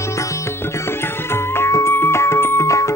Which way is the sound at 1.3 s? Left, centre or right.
Left.